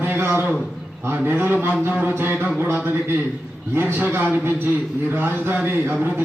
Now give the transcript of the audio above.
గారు ఆ నిధులు మంజూరు చేయడం కూడా అతనికి ఈర్ష్యగా అనిపించి ఈ రాజధాని అభివృద్ధి.